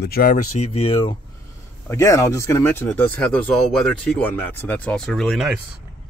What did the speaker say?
The driver's seat view. Again, I'm just going to mention it does have those all-weather Tiguan mats, so that's also really nice.